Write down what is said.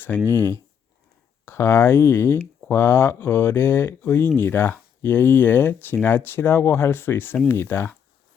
가히 과어례 의니라. 예의에 지나치라고 할 수 있습니다.